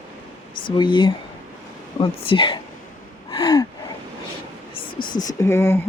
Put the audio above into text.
Свої оці.